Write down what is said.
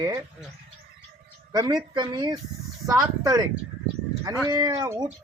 कमीत कमी 7 तळे आणि.